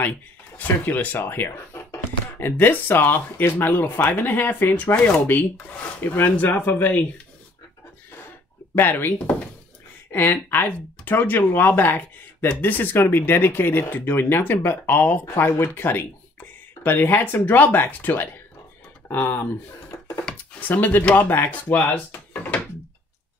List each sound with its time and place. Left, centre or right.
0.6 s speech: left
8.7 s speech: left
10.1 s speech: left
20.2 s a sound: centre
21.1 s speech: left